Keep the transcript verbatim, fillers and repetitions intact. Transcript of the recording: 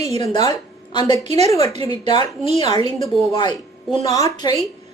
இருந்தால் அந்த கிணறு வற்றிவிட்டால் நீ அழிந்து போவாய். உன் ஆற்றை.